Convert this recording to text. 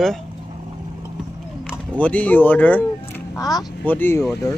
What did you order? Huh? What did you order?